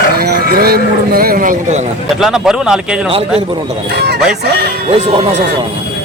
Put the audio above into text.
23.5, 24 ఉంటుంది అన్న. ఎట్లా అన్న బరువు? 4 కేజీలు? 4 కేజీలు బరువు ఉంటుంది అన్న. వయసు? వయసు 1.5 సంవత్సరం అన్న.